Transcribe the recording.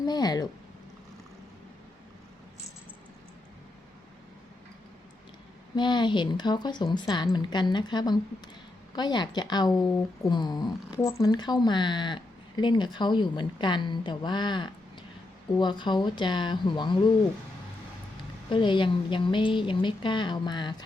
แม่ลูก แม่เห็นเขาก็สงสารเหมือนกันนะคะ บาง ก็อยากจะเอากลุ่มพวกนั้นเข้ามาเล่นกับเขาอยู่เหมือนกัน แต่ว่า กลัวเขาจะหวงลูก ก็เลยยังไม่กล้าเอามาค่ะ